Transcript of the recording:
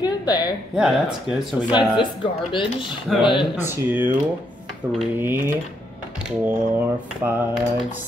Good there. Yeah, that's good. So we got this garbage. 1, 2, 3, 4, 5,